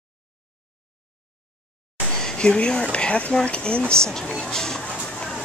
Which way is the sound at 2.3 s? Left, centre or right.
Centre.